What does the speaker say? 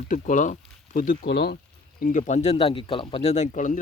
குளம், புதுக்குளம், இங்கே பஞ்சந்தாங்கி குளம். பஞ்சந்தாங்கி குளம் வந்து.